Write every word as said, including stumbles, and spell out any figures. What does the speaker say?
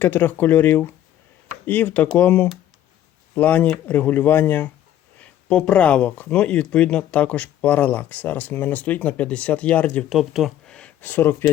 Трьох кольорів. І в такому плані регулювання поправок. Ну і відповідно також паралакс. Зараз у мене стоїть на п'ятдесят ярдів, тобто сорок п'ять.